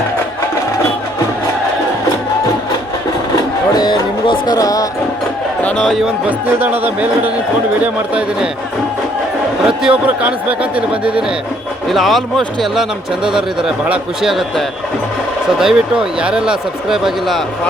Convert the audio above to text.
ನೋಡಿ, ನಿಮಗೋಸ್ಕರ ನಾನು ಈ ಒಂದು ಬಸ್ ನಿಲ್ದಾಣದ ಮೇಲ್ಗಡೆ ನಿಂತ್ಕೊಂಡು ವಿಡಿಯೋ ಮಾಡ್ತಾ ಇದ್ದೀನಿ. ಪ್ರತಿಯೊಬ್ಬರು ಕಾಣಿಸ್ಬೇಕಂತ ಇಲ್ಲಿ ಬಂದಿದ್ದೀನಿ. ಇಲ್ಲಿ ಆಲ್ಮೋಸ್ಟ್ ಎಲ್ಲ ನಮ್ಮ ಚಂದದಾರರು ಇದ್ದಾರೆ, ಬಹಳ ಖುಷಿಯಾಗುತ್ತೆ. ಸೊ ದಯವಿಟ್ಟು ಯಾರೆಲ್ಲ ಸಬ್ಸ್ಕ್ರೈಬ್ ಆಗಿಲ್ಲ.